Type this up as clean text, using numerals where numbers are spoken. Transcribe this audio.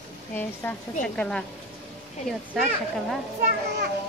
إيه صح، شوف شكلها cute، صح شكلها.